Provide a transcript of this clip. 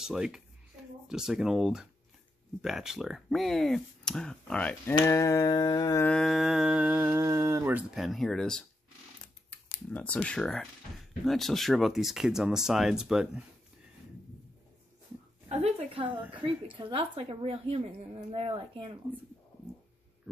Just like an old bachelor. Meh. All right, and where's the pen? Here it is. Not so sure. Not so sure about these kids on the sides, but I think they're kind of creepy because that's like a real human, and then they're like animals.